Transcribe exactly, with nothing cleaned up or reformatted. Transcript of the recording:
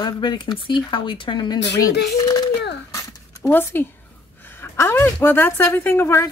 Everybody can see how we turn them into rings. We'll see. All right, well, that's everything of our.